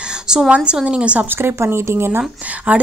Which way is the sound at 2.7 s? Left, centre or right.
Right.